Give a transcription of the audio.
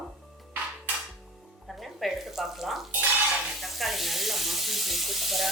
பாருங்க, இப்போ எடுத்து பார்க்கலாம். பாருங்க, தக்காளி நல்லா மசிஞ்சு சூப்பராக.